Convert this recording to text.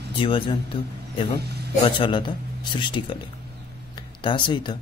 ଜୀବଜନ୍ତୁ ଏବଂ ଗଛଲତା ସୃଷ୍ଟି କଲେ। ତା ସହିତ।